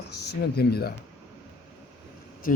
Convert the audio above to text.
쓰면 됩니다.